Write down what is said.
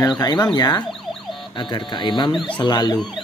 Channel Kak Imam ya, agar Kak Imam selalu.